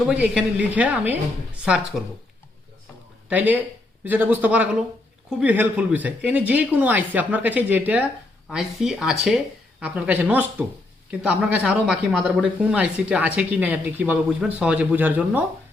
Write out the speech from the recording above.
যে এখানে লিখে আমি সার্চ করব। তাইলে বিষয়টা বুঝতে পারা গেল, খুবই হেল্পফুল বিষয়। এনে যে কোনো আইসি আপনার কাছে যেটা আইসি আছে আপনার কাছে নষ্ট, কিন্তু আপনার কাছে আরও বাকি মাদারবোর্ডে কোন আইসিটা আছে কি নাই আপনি কীভাবে বুঝবেন, সহজে বোঝার জন্য।